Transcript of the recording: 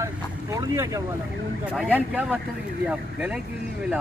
तोड़ दिया क्या वाला? भाईजान क्या बदतमीजी, आप गले क्यों नहीं मिला?